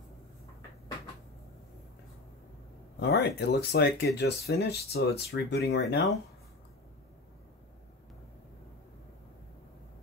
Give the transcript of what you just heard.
All right, it looks like it just finished, so it's rebooting right now.